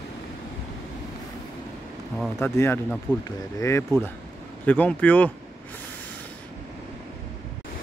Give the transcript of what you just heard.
ཨོ་ད་དེ་ཡར་འགྲོ་ན་ཕུ་ལ་འགྲོ་ཡ་རེད། ཕུ་ལ། རི་ཀོན་པིའོ།